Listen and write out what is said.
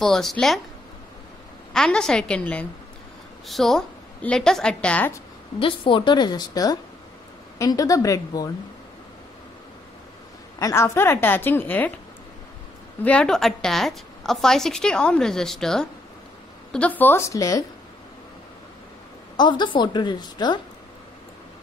First leg and the second leg. So let us attach this photoresistor into the breadboard. And after attaching it, we have to attach a 560 ohm resistor to the first leg of the photoresistor.